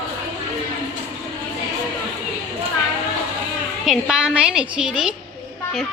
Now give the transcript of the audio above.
เห็นปลาไหมไหนชี้ดิเห็น